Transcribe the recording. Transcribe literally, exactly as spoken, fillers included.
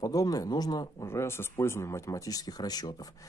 Подобное нужно уже с использованием математических расчетов.